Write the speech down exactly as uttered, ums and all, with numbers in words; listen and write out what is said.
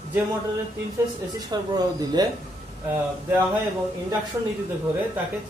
যে মোটরের তিন ফেজ এসি সরবরাহ দিলে দেওয়া হয় এবং ইন্ডাকশন নীতিতে ঘোরে তাকে।